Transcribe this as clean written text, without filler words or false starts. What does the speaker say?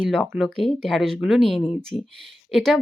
লকলকে ঢ্যাঁড়সগুলো নিয়ে নিয়েছি। এটা।